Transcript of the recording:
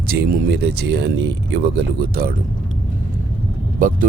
జయము మీద జయాన్ని ఇవ్వగలుగుతాడు. భక్తుడు.